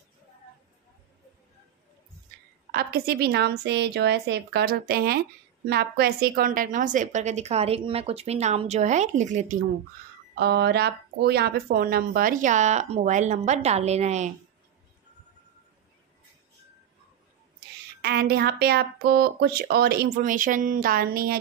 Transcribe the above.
आप किसी भी नाम से जो है सेव कर सकते हैं। मैं आपको ऐसे ही contact number save करके दिखा रही हूँ। मैं कुछ भी नाम जो है लिख लेती हूँ और आपको यहाँ पे फ़ोन नंबर या मोबाइल नंबर डाल लेना है। एंड यहाँ पे आपको कुछ और इंफॉर्मेशन डालनी है।